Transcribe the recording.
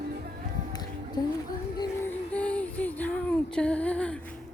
ที่ต้องเจอ